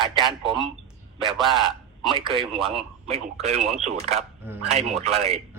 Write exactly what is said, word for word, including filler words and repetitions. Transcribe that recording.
อาจารย์ผมแบบว่าไม่เคยหวง ไม่เคยหวงสูตรครับ อืม ให้หมดเลย